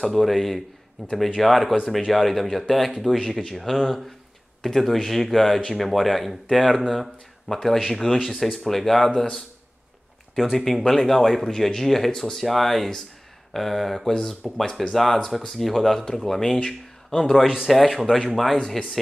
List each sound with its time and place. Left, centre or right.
0.2 s speech: centre
10.3 s speech: centre
10.6 s speech: centre
14.1 s speech: centre
17.6 s speech: centre